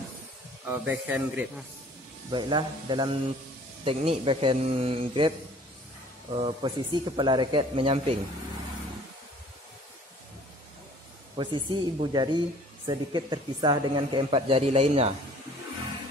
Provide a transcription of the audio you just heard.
Backhand grip. Baiklah, dalam teknik backhand grip, posisi kepala raket menyamping. Posisi ibu jari sedikit terpisah dengan keempat jari lainnya.